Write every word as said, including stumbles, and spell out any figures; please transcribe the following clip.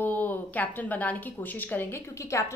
Captain बनाने की कोशिश करेंगे, क्योंकि कैप्टन।